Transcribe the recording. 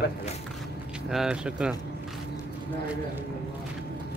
شكرا. لا اله الا الله.